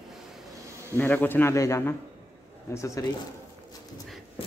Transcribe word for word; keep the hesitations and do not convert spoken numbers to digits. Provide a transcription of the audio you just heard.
मेरा कुछ ना ले जाना एसेसरी।